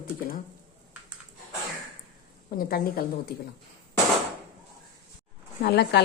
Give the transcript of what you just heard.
ஊற்றிக்கலாம். கொஞ்சம் தண்ணி கலந்து ஊற்றிக்கலாம். நல்லா.